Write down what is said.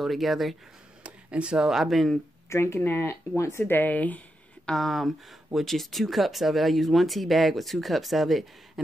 Together. And so I've been drinking that once a day, which is 2 cups of it. I use 1 tea bag with 2 cups of it. And